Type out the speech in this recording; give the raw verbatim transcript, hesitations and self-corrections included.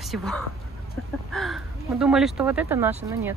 Всего. Мы думали, что вот это наше, но нет.